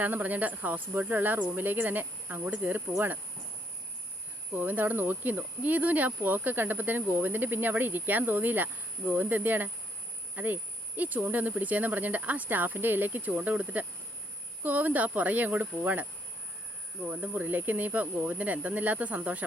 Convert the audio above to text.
എന്ന് പറഞ്ഞിട്ട് ഹൗസ് ബോട്ടിലുള്ള റൂമിലേക്ക് തന്നെ അങ്ങോട്ട് കയറി പോവാണ്. ഗോവിന്ദ് അവിടെ നോക്കിയിരുന്നു. ഗീതുവിന്റെ ആ പോക്ക് കണ്ടപ്പോഴത്തേനും ഗോവിന്ദിന് പിന്നെ അവിടെ ഇരിക്കാൻ തോന്നിയില്ല. ഗോവിന്ദ് എന്ത് ചെയ്യാണ്, അതെ ഈ ചൂണ്ട ഒന്ന് പിടിച്ചേന്ന് പറഞ്ഞിട്ട് ആ സ്റ്റാഫിന്റെ കയ്യിലേക്ക് ചൂണ്ട കൊടുത്തിട്ട് ഗോവിന്ദ് ആ പുറകെ അങ്ങോട്ട് പോവാണ്. ഗോവിന്ദൻ മുറിയിലേക്ക് നീ ഇപ്പോൾ ഗോവിന്ദന് എന്തെന്നില്ലാത്ത സന്തോഷം.